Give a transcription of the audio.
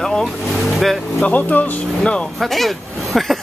The hotels? No, that's good.